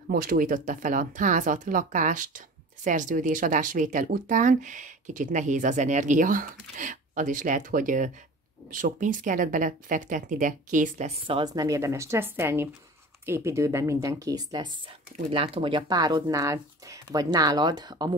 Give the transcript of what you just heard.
Most újította fel a házat, lakást, szerződés, adásvétel után. Kicsit nehéz az energia. Az is lehet, hogy sok pénzt kellett belefektetni, de kész lesz az, nem érdemes stresszelni. Épp időben minden kész lesz. Úgy látom, hogy a párodnál, vagy nálad a